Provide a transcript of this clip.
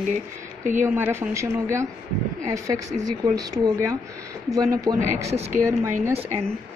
तो ये हमारा फंक्शन हो गया f x is equals to हो गया 1 upon x square minus n।